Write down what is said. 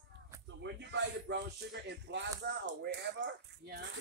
So when you buy the brown sugar in Plaza or wherever,